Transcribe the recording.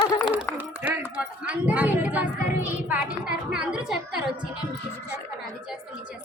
అందరూ ఇంటికి వస్తారు. ఈ పార్టీల తరఫున అందరూ చెప్తారు వచ్చి, నేను ఇది చేస్తాను, అది చేస్తాను, ఇది చేస్తాను.